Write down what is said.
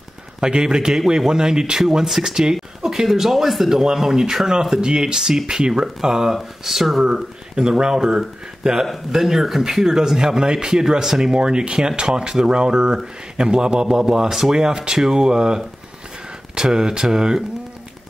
I gave it a gateway 192.168. Okay, there's always the dilemma when you turn off the DHCP server in the router that then your computer doesn't have an IP address anymore and you can't talk to the router and blah, blah, blah, blah. So we have to